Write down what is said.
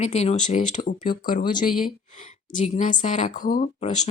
તેનો શ્રેષ્ઠ ઉપયોગ કરવો જોઈએ. જિજ્ઞાસા રાખો, પ્રશ્ન.